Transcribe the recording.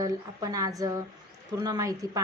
आपण आज पूर्ण माहिती.